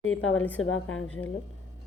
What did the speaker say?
దీపావళి శుభాకాంక్షలు.